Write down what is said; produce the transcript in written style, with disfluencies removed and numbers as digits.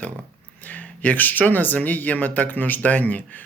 Якщо на землі є ми так нужденні,